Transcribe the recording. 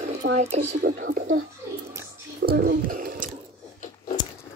Mic is at the top of the room.